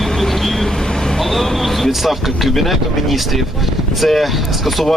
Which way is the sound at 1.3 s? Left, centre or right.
Centre.